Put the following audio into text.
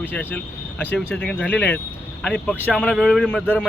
विषय असेल, असे विषय ठिकाणी झालेले आहेत. आणि पक्ष आम्हाला वेळोवेळी दर.